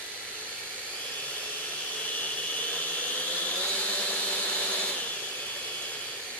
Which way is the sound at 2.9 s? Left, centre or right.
Left.